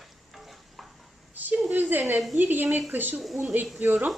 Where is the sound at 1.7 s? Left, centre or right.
Right.